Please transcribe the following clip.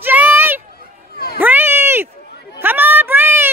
Jay! Breathe! Come on, breathe!